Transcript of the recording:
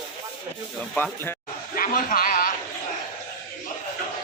เหลือปัดแล้ว ยางคนขายเหรอ?